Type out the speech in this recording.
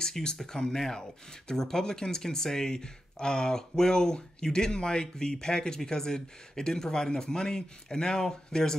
Excuse become now? The Republicans can say, well, you didn't like the package because it didn't provide enough money, and now there's